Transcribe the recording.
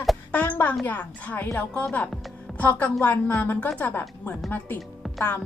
แป้งบางอย่างใช้แล้วก็แบบพอกลางวันมามันก็จะแบบเหมือนมาติดตาม